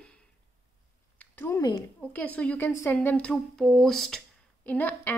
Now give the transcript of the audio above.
Through mail. Okay, so you can send them through post in a